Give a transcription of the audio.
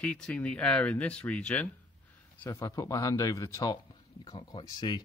Heating the air in this region. So if I put my hand over the top, you can't quite see.